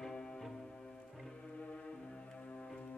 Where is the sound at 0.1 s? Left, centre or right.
Centre.